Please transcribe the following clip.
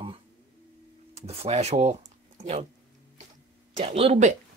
The flash hole, you know, that little bit.